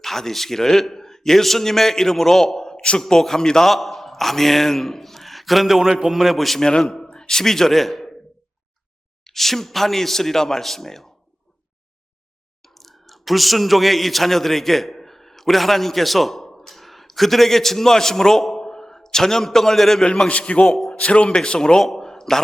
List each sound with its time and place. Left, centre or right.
0.0 s a man's voice: centre
2.7 s a sound: centre
3.0 s a man's voice: centre
7.1 s speech: centre
9.2 s speech: centre
12.6 s speech: centre
20.1 s speech: left
21.8 s a sound: centre